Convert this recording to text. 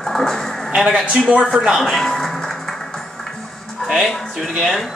And I got 2 more for 9. Okay, let's do it again.